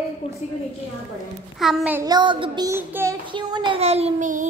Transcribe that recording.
कुर्सी के नीचे यहाँ पड़े हैं। हम लोग बी के फ्यूनरल में।